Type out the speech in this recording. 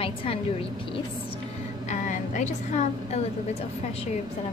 My tandoori paste, and I just have a little bit of fresh herbs that I'm